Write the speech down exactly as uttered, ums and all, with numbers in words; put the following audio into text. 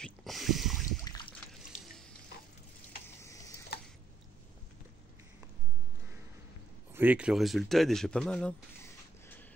Vous voyez que le résultat est déjà pas mal, hein.